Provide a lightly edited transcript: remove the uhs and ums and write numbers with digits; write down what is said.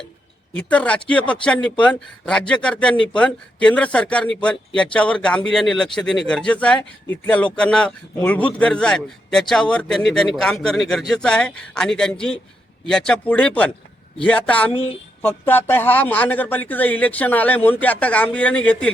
इतर राजकीय पक्षांनी पण, राज्यकर्त्यांनी पण, केंद्र सरकारनी पण याच्यावर गांभीर्याने लक्ष देणे गरजेचं आहे. इथल्या लोकांना मूलभूत गरजा आहेत, त्याच्यावर त्यांनी त्यांनी काम करणे गरजेचं आहे. आणि त्यांची याच्या पुढे पण हे आता आम्ही फक्त आता हा महानगरपालिकेचा इलेक्शन आलाय म्हणून ते आता गांभीर्याने घेतील.